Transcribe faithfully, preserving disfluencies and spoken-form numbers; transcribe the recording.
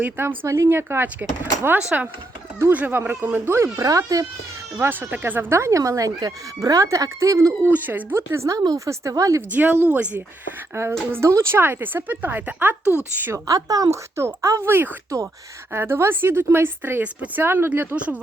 І там смаління качки. Ваша, дуже вам рекомендую брати, ваше таке завдання маленьке, брати активну участь, бути з нами у фестивалі в діалозі. Е, Долучайтеся, питайте, а тут що, а там хто, а ви хто? Е, До вас їдуть майстри спеціально для того, щоб